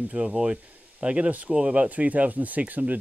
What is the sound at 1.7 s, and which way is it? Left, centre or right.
Speech, right.